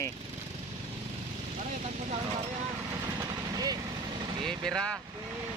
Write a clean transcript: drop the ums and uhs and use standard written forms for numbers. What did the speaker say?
Pare, tagpo sa akin, pare, ha. Sige, bira.